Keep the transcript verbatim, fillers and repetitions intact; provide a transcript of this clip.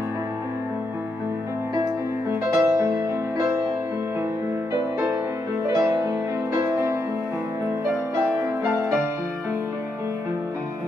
(no speech)